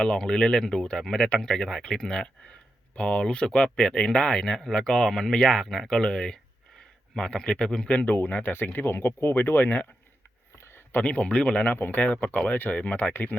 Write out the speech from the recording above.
ลองรื้อเล่นๆดูแต่ไม่ได้ตั้งใจจะถ่ายคลิปนะ พอรู้สึกว่าเปลี่ยนเองได้นะแล้วก็มันไม่ยากนะก็เลย มาทำคลิปให้เพื่อนๆดูนะแต่สิ่งที่ผมควบคู่ไปด้วยนะ ตอนนี้ผมรื้อหมดแล้วนะผมแค่ประกอบไว้เฉยๆมาถ่ายคลิปนะ